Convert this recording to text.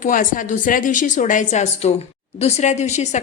उपवास हा दुसऱ्या दिवशी सोडायचा असतो. दुसऱ्या दिवशी.